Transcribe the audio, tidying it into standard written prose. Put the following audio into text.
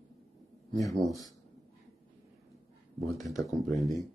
Nha ermons, bo tenta komprendi.